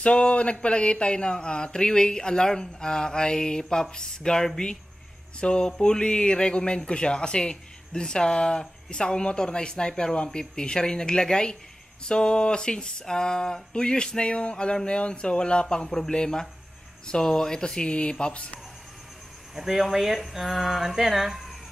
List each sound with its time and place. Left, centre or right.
0.0 s speech: left
19.5 s speech: centre